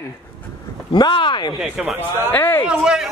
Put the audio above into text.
9, Okay, come on. 8.